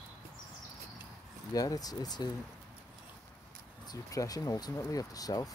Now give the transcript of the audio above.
Yeah, it's a repression ultimately of the self.